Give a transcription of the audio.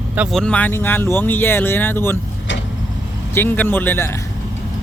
ถ้าฝนมานี่งานหลวงนี่แย่เลยนะทุกคน เจ๊งกันหมดเลยแหละ